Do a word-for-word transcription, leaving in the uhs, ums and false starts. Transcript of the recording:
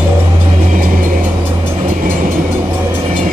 (no speech)